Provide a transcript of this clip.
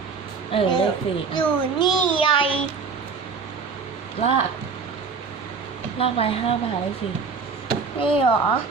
เออเลขสี่ อยู่นี่ไง ลาก ลากไปห้าไปหาเลขสี่ นี่เหรอ